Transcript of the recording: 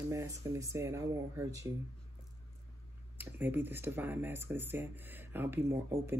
Masculine is saying, I won't hurt you. Maybe this divine masculine is saying, I'll be more open.